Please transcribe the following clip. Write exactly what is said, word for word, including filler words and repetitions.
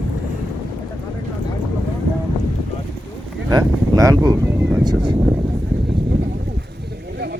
হ্যাঁ, নারায়ণপুর। আচ্ছা আচ্ছা।